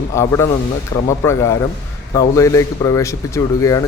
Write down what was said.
അവിടെ നിന്ന് ക്രമപ്രകാരം റൗളയിലേക്ക് പ്രവേശിപ്പിച്ചു വിടുകയാണ്.